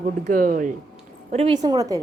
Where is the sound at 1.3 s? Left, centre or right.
Right.